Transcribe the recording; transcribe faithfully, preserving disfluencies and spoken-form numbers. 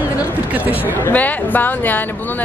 Liralı hırka taşıyor. Ve ben yani bunun